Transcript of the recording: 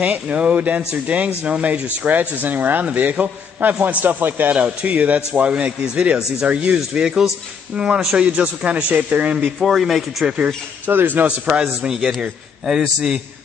Paint, no dents or dings, no major scratches anywhere on the vehicle. I point stuff like that out to you. That's why we make these videos. These are used vehicles, and we want to show you just what kind of shape they're in before you make your trip here, so there's no surprises when you get here. I do see